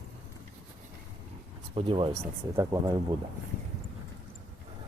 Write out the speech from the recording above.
Сподіваюсь на це, і так воно і буде.